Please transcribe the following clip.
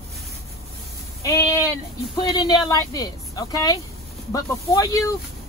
And you put it in there like this, okay? But before you